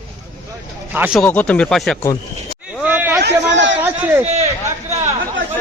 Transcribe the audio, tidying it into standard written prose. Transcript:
अशोका कोथंबीर 551. 500 मांडा, 500.